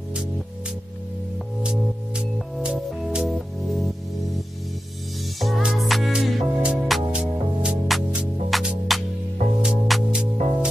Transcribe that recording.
(no speech)